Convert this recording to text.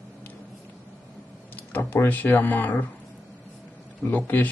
তারপরে সে আমার লোকেশন।